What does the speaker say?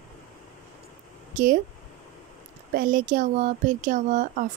कि पहले क्या हुआ, फिर क्या हुआ।